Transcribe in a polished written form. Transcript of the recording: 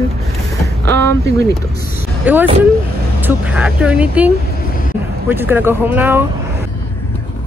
Pingüinitos. It wasn't too packed or anything. We're just gonna go home now.